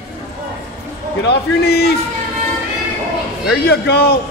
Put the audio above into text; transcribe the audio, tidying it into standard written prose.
Get off your knees. There you go.